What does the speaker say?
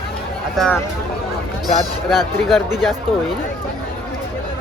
आता रात्री गर्दी जास्त होईल.